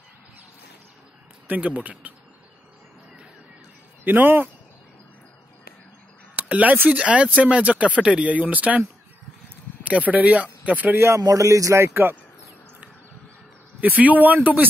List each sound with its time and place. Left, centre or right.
1.5 s speech: right
4.0 s speech: right
6.3 s speech: right
9.8 s speech: right
11.0 s speech: right
11.9 s speech: right
13.7 s speech: right